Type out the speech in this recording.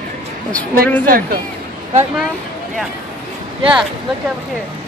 That's what we're going to do. Make a circle. Right, Mom? Yeah. Yeah, look over here.